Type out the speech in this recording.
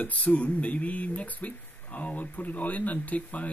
Soon, maybe next week, I will put it all in and take my